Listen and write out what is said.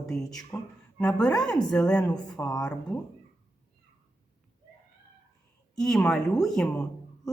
Водичку, набираємо зелену фарбу і малюємо.